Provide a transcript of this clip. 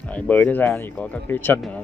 Đấy, bới nó ra thì có các cái chân của nó.